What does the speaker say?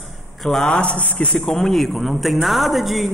Classes que se comunicam. Não tem nada de